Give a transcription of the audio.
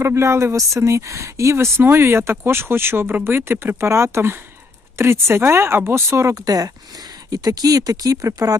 Обробляли восени. І весною я також хочу обробити препаратом 30В або 40D. І такий препарат.